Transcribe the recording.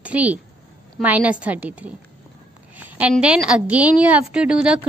3 minus 33. And then again you have to do the